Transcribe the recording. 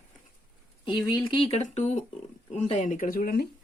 ఈ వీల్కి ఇక్కడ 2 ఉంటాయండి. ఇక్కడ చూడండి.